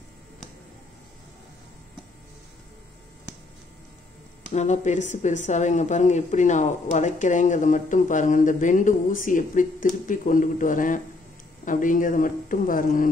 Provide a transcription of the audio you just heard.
நல்லா பெருசு பெருசாகவே இங்கே பாருங்கள் எப்படி நான் வளைக்கிறேங்கிறத மட்டும் பாருங்கள். இந்த பெண்டு ஊசி எப்படி திருப்பி கொண்டுக்கிட்டு வரேன் அப்படிங்கிறத மட்டும் பாருங்கள்.